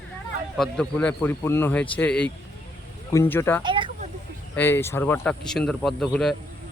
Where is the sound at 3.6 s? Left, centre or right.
Centre.